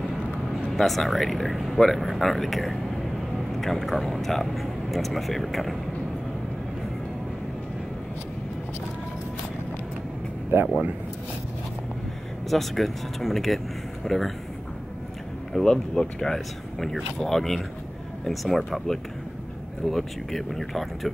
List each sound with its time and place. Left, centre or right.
0.7 s speech: centre
10.5 s speech: right
12.4 s speech: centre
15.6 s speech: centre
16.3 s speech: centre
19.9 s speech: centre